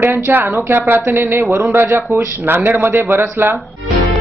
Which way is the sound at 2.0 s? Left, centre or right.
Right.